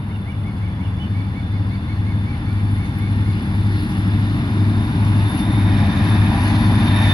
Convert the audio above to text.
(no speech)